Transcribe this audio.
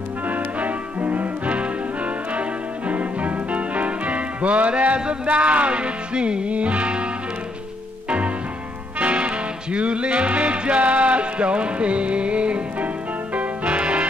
But as of now it seems to live it just don't pay.